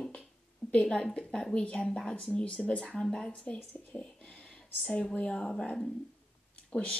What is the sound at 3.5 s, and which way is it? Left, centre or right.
Speech, left.